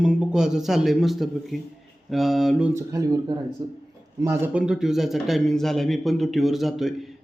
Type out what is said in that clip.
मग बकुळाचं चाललंय मस्तपैकी लोणचं खालीवर करायचं. माझा पण दुटीवर जायचा टायमिंग झाला, मी पण दुटीवर जातोय.